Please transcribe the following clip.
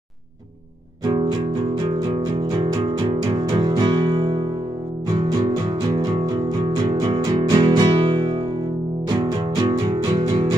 (no speech)